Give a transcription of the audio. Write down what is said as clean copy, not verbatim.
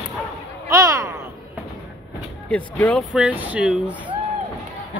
Ah! His girlfriend's shoes.